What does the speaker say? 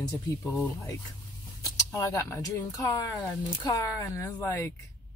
To people like, oh, I got my dream car, I got a new car, and it's like,